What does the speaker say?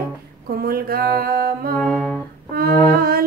কোমল গা মা।